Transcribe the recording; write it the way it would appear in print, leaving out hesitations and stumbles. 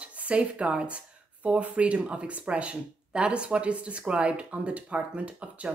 Safeguards for freedom of expression. That is what is described on the Department of Justice.